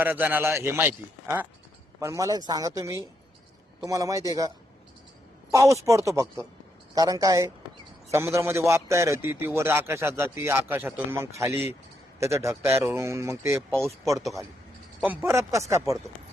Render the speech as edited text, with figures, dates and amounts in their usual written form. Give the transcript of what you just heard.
बऱ्याच जणाला हे माहिती. हा, पण मला एक सांगा तुम्ही, तुम्हाला माहिती आहे का पाऊस पडतो फक्त? कारण काय आहे, समुद्रामध्ये वाफ तयार होती, ती वर आकाशात जाती, आकाशातून मग खाली त्याचं ढग तयार होऊन मग ते पाऊस पडतो खाली. पण बर्फ कस काय पडतो?